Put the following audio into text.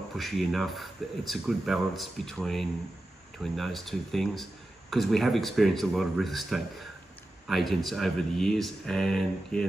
Pushy enough. It's a good balance between those two things, because we have experienced a lot of real estate agents over the years, and yeah,